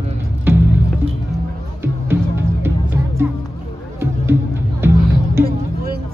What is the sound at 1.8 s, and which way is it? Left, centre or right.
Music, centre.